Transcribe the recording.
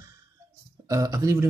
अगली वीडियो।